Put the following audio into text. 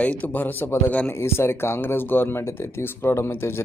రైతు భరోసా పథకాన్ని ఈసారి కాంగ్రెస్ గవర్నమెంట్ అయితే తీసుకురావడం అయితే.